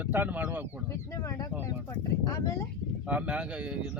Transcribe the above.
ಬಿತ್ತಾನ ಮಾಡುವಾಗ ಕೊಡು. ಬಿತ್ತನೆ ಮಾಡಕ್ ಟೈಮ್ ಕೊಟ್ರಿ. ಆಮೇಲೆ? ಆಮ್ಯಾಗ ಇನ್ನು.